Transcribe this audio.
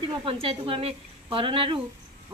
ମୋ ପଞ୍ଚାୟତକୁ ଆମେ କରୋନାରୁ।